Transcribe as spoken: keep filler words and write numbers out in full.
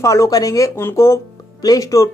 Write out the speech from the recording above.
Follow करेंगे उनको play store.